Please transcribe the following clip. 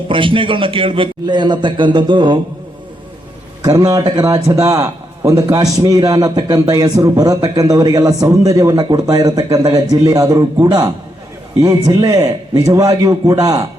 ಪ್ರಶ್ನೆಗಳನ್ನ ಕೇಳಬೇಕು. ಜಿಲ್ಲೆ ಅನ್ನತಕ್ಕಂಥದ್ದು ಕರ್ನಾಟಕ ರಾಜ್ಯದ ಒಂದು ಕಾಶ್ಮೀರ ಅನ್ನತಕ್ಕಂಥ ಹೆಸರು ಬರತಕ್ಕಂಥವರಿಗೆಲ್ಲ ಸೌಂದರ್ಯವನ್ನು ಕೊಡ್ತಾ ಇರತಕ್ಕಂಥ ಜಿಲ್ಲೆ ಆದರೂ ಕೂಡ ಈ ಜಿಲ್ಲೆ ನಿಜವಾಗಿಯೂ ಕೂಡ.